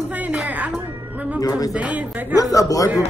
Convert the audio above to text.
I'm saying there, I don't remember them dance. What's a boy group?